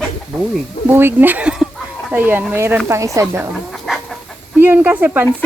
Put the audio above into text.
Buwig. Buwig na. Ayan, mayroon pang isa doon. Yun kasi pansit.